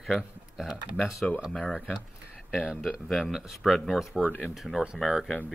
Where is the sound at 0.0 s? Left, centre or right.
Centre.